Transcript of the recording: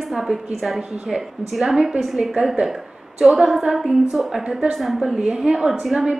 स्थापित की जा रही है। जिला में पिछले कल तक 14,378 सैंपल लिए हैं और जिला में।